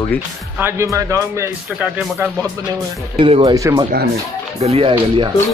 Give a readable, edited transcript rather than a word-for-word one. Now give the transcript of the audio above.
होगी। आज भी हमारे गांव में इस प्रकार के मकान बहुत बने हुए हैं। ये देखो ऐसे मकान है, गलियां है गलियां।